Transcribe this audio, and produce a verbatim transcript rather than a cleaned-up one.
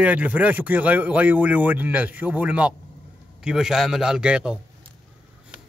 هاد الفراش وكي غيوليو هاد الناس. شوفوا الماء كيفاش عامل على القيطو.